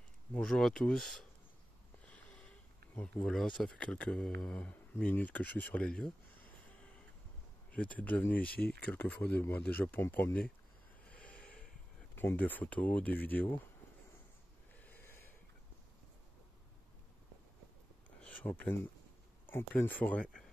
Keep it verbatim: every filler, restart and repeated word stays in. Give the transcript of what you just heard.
Bonjour à tous. Donc voilà, ça fait quelques minutes que je suis sur les lieux. J'étais déjà venu ici quelques fois, de, bon, déjà pour me promener, prendre des photos, des vidéos. Je suis en pleine, en pleine forêt.